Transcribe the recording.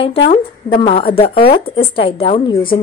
Tied down? The earth is tied down using